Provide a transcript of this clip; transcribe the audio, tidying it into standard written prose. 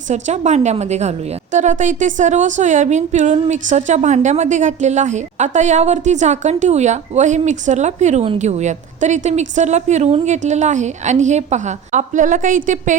मिक्सरच्या भांड्यामध्ये घालूया. तर आता इथे सर्व सोयाबीन पिळून मिक्सरच्या भांड्यामध्ये घातलेलं आहे. आता यावरती झाकण ठेवूया व हे मिक्सरला फिरवून घेऊयात. तर इथे मिक्सरला फिरवून घेतलेलं आहे आणि हे पहा, आपल्याला काही इथे पेस्ट.